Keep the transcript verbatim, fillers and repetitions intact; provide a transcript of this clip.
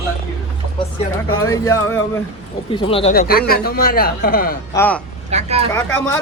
કાકા આવી ગયા. હવે અમે ઓફિસ હમણાં કાકા ખોલ. તમારા. હા. કાકા. કાકા મારા.